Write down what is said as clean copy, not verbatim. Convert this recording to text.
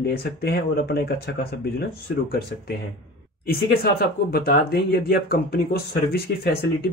ले सकते हैं और अपना एक अच्छा खासा बिजनेस शुरू कर सकते हैं। इसी के साथ आपको बता दें, यदि आप कंपनी को सर्विस की फैसिलिटी